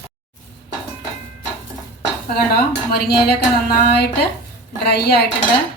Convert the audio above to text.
അപ്പോൾ കണ്ടോ, മുരിങ്ങയിലൊക്കെ നന്നായിട്ട് ഡ്രൈ ആയിട്ടുണ്ട്.